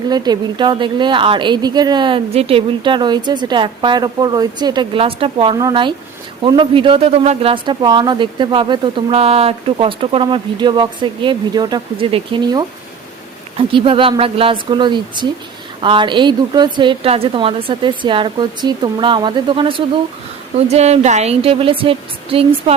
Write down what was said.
টেবিলটাও দেখলে। আর এই দিকের যে টেবিলটা রয়েছে সেটা এক পায়ের ওপর রয়েছে, এটা গ্লাসটা পরানো নাই। অন্য ভিডিওতে তোমরা গ্লাসটা পরানো দেখতে পাবে। তো তোমরা একটু কষ্ট করে আমার ভিডিও বক্সে গিয়ে ভিডিওটা খুঁজে দেখে নিও কিভাবে আমরা গ্লাসগুলো দিচ্ছি। আর এই দুটো সেট আজ তোমাদের সাথে শেয়ার করছি। তোমরা আমাদের দোকানে শুধু ওই যে ডাইনিং টেবিলের সেটিংস পাবে।